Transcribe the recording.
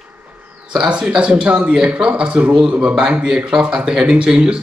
So as you turn the aircraft, as you roll, bank the aircraft, as the heading changes,